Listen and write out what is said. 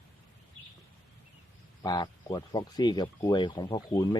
ปากขวดฟ็อกซี่กับกลวยของพ่อคูณไม่